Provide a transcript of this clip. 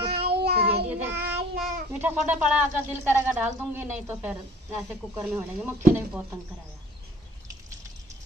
भिगो दिए थे। मीठा सोडा पड़ा, अगर दिल करेगा डाल दूंगी, नहीं तो फिर ऐसे कुकर में हो जाएंगे। मक्खी ने भी बहुत तंग कराया।